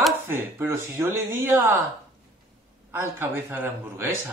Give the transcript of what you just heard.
Hace? Pero si yo le di al cabeza de hamburguesa.